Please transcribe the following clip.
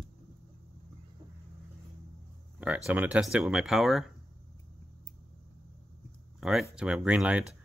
All right, so I'm going to test it with my power. All right, so we have green light.